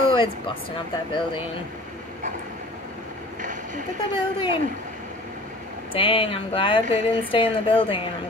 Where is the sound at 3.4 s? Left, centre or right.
Right.